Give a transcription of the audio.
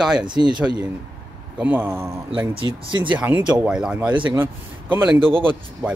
家人先至出現，咁啊令至先至肯做圍欄或者成啦，咁啊令到嗰個圍。